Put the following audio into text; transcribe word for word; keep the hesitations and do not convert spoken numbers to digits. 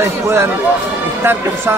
Puedan estar cursando.